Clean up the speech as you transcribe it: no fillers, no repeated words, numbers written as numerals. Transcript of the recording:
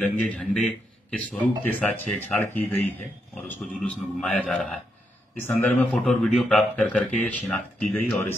तिरंगे झंडे के स्वरूप के साथ छेड़छाड़ की गई है और उसको जुलूस में घुमाया जा रहा है। इस संदर्भ में फोटो और वीडियो प्राप्त कर करके शिनाख्त की गई और इस।